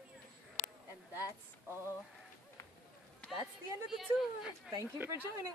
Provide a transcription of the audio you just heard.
And that's all. That's the end of the tour. Thank you for joining.